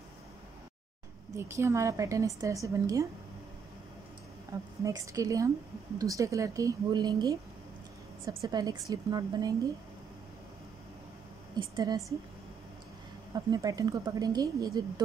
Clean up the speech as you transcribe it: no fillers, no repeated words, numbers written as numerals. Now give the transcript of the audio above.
देखिए हमारा पैटर्न इस तरह से बन गया। अब नेक्स्ट के लिए हम दूसरे कलर की वूल लेंगे। सबसे पहले एक स्लिप not बनाएंगे इस तरह से। अपने पैटर्न को पकड़ेंगे। ये जो दो